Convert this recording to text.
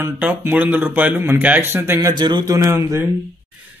Top 300 రూపాయలు. మనకి action అయితే ఇంకా జరుగుతూనే ఉంది.